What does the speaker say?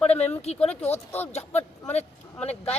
পরে ম্যাম কি করে কি অত ঝাপট মানে মানে গায়ে।